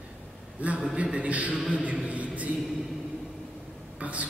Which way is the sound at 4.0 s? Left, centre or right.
Right.